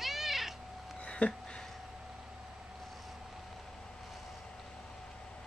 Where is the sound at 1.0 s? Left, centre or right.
Left.